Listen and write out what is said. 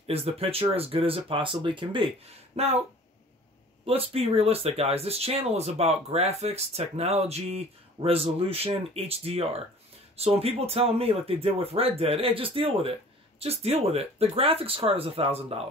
Is the picture as good as it possibly can be? Now, let's be realistic, guys. This channel is about graphics, technology, resolution, HDR. So when people tell me, like they did with Red Dead, hey, just deal with it. Just deal with it. The graphics card is $1,000.